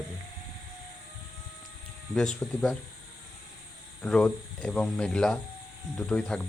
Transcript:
বৃহস্পতিবার রোদ এবং মেঘলা দুটোই থাকবে।